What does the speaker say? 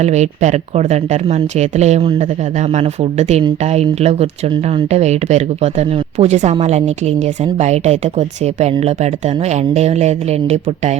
Wait పెరగకూడదు అంటారు. మన చేతిలో ఏముండదు కదా, మన ఫుడ్ తింటా ఇంట్లో కూర్చుంటా ఉంటే వెయిట్ పెరిగిపోతానే. పూజ సామాన్లన్నీ క్లీన్ చేశాను. బయట అయితే కొద్దిసేపు ఎండలో పెడతాను. ఎండ ఏం లేదులేండి, ఇప్పుడు టైం.